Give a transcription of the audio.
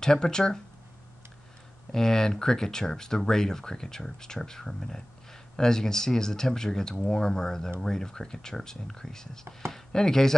Temperature and cricket chirps, the rate of cricket chirps, chirps per minute. And as you can see, as the temperature gets warmer, the rate of cricket chirps increases. In any case,